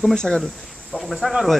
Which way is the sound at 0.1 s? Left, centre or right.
Centre.